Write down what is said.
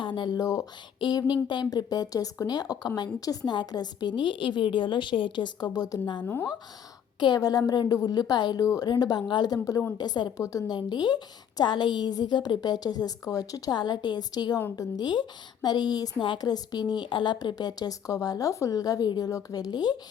ఛానల్లో evening time prepare చేసుకునే ఒక మంచి స్నాక్ రెసిపీని ఈ వీడియోలో షేర్ చేసుకోబోతున్నాను. కేవలం 2 ఉల్లిపాయలు, 2 బంగాళదుంపలు ఉంటే సరిపోతుందండి. చాలా ఈజీగా ప్రిపేర్ చేసేసుకోవచ్చు, చాలా టేస్టీగా ఉంటుంది. మరి ఈ స్నాక్ రెసిపీని ఎలా ప్రిపేర్ చేసుకోవాలో ఫుల్గా వీడియోలోకి వెళ్ళి